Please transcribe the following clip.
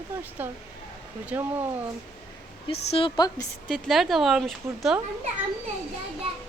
Arkadaşlar kocaman. Yusuf bak bisikletler de varmış burada. Anne anne gel gel.